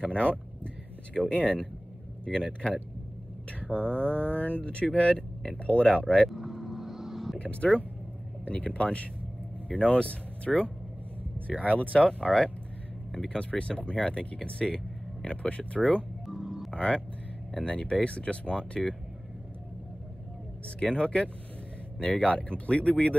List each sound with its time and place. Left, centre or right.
0.0 s speech: left
1.4 s speech: left
6.3 s vehicle: centre
7.3 s speech: left
16.3 s music: centre
16.7 s speech: left
20.9 s speech: left